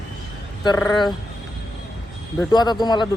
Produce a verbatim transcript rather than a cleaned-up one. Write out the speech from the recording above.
तर भेटू आता तुम्हाला.